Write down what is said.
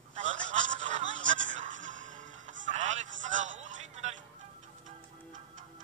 我こそが大天狗なり。